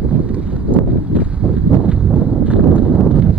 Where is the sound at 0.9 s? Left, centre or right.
Right.